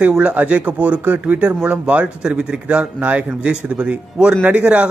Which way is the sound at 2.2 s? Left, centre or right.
Centre.